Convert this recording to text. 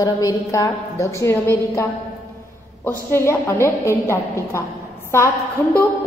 America, દક્ષિણ America, Australia અને Antarctica. 7 ખંડો.